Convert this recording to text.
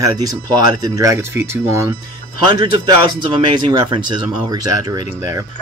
Had a decent plot. It didn't drag its feet too long. Hundreds of thousands of amazing references. I'm over-exaggerating there.